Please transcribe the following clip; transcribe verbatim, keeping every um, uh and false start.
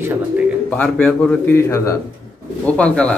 হাজার টাকা। Per pair পড়বে তিরিশ হাজার। Opal colour.